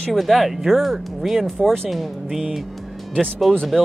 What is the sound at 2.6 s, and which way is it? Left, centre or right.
Music, centre.